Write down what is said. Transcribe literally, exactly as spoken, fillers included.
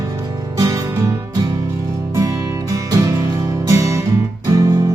(no speech)